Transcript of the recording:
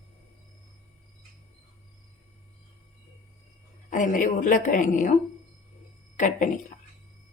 அதேமாதிரி உருளைக்கிழங்கையும் கட் பண்ணிக்கலாம்.